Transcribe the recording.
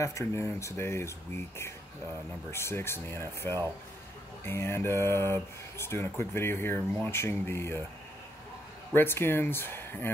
Afternoon. Today is week number 6 in the NFL, and just doing a quick video here. I'm watching the Redskins and